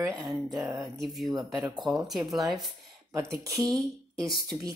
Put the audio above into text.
And give you a better quality of life. But the key is to be